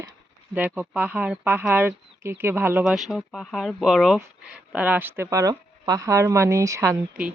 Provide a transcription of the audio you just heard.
দেখো পাহাড়, পাহাড় কে কে ভালোবাসো, পাহাড় বরফ, তারা আসতে পারো। পাহাড় মানেই শান্তি।